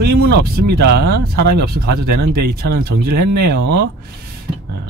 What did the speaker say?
의무는 없습니다. 사람이 없으면 가도 되는데 이 차는 정지를 했네요.